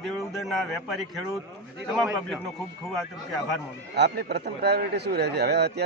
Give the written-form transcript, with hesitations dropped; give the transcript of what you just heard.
દેવદરના વેપારી, ખેડૂત, તમામ પબ્લિકનો ખૂબ ખૂબ આ તબક્કે આભાર માનું. આપની પ્રથમ પ્રાયોરિટી શું રહે છે હવે અત્યારે?